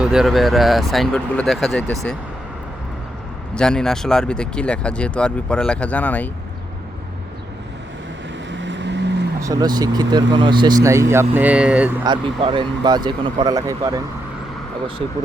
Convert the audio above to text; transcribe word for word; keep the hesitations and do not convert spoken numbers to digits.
Saudi আরবের সাইনবোর্ডগুলো দেখা যাইতেছে। জানি না আসলে আরবিতে কি লেখা, যেহেতু আরবি পড়ালেখা জানা নাই। আসলে শিক্ষিতের কোনো শেষ নাই, আপনি আরবি পারেন বা যে কোনো পড়ালেখাই পারেন, অবশ্যই।